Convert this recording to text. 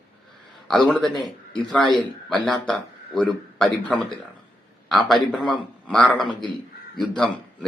അതുകൊണ്ട് തന്നെ ഇസ്രായേൽ വല്ലാത്ത ഒരു പരിഭ്രമത്തിലാണ്. ആ പരിഭ്രമം മാറണമെങ്കിൽ യുദ്ധം.